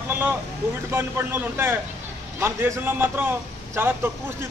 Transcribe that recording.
Covid బారిన పడిన వాళ్ళు ఉంటే మన దేశంలో మాత్రం చాలా తక్కువ స్థితి.